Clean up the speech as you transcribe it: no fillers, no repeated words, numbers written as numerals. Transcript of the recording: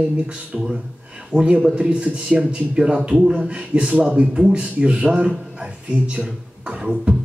Микстура. У неба 37 температура, и слабый пульс, и жар, а ветер груб.